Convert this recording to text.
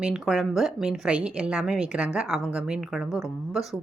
மீன் குழம்பு, மீன் ஃப்ரை எல்லாமே விற்கிறாங்க. அவங்க மீன் குழம்பு ரொம்ப.